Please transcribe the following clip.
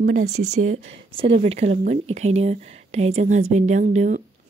मोनासिसो celebrate खालामगोन, बेखायनो दायो जों हासबेन्डजों आंजों।